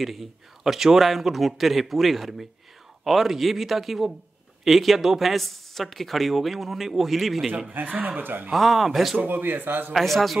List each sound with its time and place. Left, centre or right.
0.0 s speech: centre
7.9 s speech: right
8.2 s speech: right
8.5 s speech: centre
9.2 s speech: right
9.9 s speech: centre